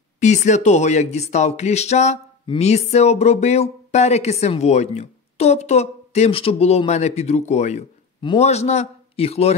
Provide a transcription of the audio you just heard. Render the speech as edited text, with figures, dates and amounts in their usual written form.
Після того, як дістав кліща, місце обробив перекисем водню, тобто тим, що було в мене під рукою. Можна і.